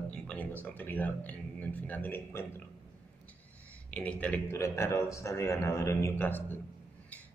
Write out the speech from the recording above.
Imponiendo su autoridad en el final del encuentro. En esta lectura tarot sale ganador el Newcastle.